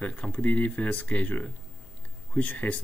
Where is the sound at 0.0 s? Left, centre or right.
Left.